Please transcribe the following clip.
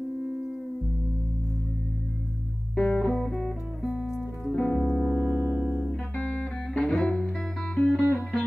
(no speech)